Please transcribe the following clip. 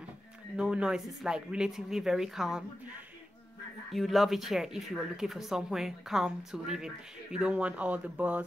No noise. It's like relatively very calm. You love it here if you are looking for somewhere calm to live in. You don't want all the buzz.